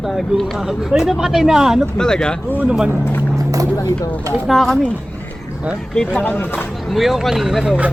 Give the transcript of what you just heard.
Tago ka. Kanina pa tayo nahanap eh. Talaga? Oo naman. Hindi nakita ko pa. Late na kami. Ha? Late na kami. Umuwi ako kanina, sobrang.